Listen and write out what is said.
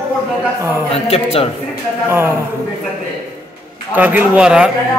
An capture. Kargil War a.